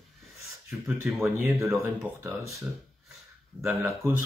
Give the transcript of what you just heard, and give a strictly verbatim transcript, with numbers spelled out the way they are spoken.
Je peux témoigner de leur importance dans la construction.